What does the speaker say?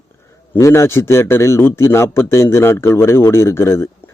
மீனாட்சி தியேட்டரில் 145 நாட்கள் வரை ஓடியிருக்கிறது.